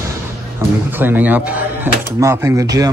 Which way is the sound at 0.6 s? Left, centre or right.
Centre.